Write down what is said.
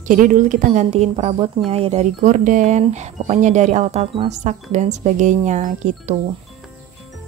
Jadi dulu kita gantiin perabotnya ya dari gorden, pokoknya dari alat-alat masak dan sebagainya gitu.